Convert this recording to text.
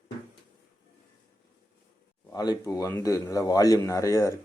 வாழைப்பூ வந்து நல்லா வால்யூம் நிறையா இருக்குது.